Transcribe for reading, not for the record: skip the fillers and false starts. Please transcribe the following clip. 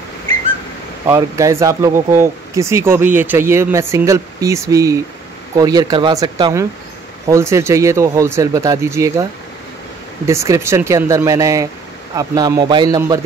और गाइज़ आप लोगों को किसी को भी ये चाहिए, मैं सिंगल पीस भी कोरियर करवा सकता हूँ। होलसेल चाहिए तो होलसेल बता दीजिएगा। डिस्क्रिप्शन के अंदर मैंने अपना मोबाइल नंबर।